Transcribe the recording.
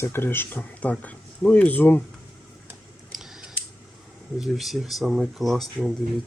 Ця кришка. Так, ну і зум. Зі всіх самий класний, дивіться.